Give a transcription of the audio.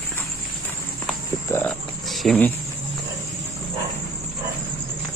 Kita sini.